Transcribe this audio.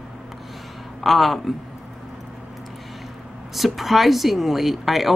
Surprisingly, I